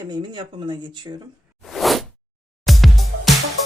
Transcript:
Yemeğimin yapımına geçiyorum.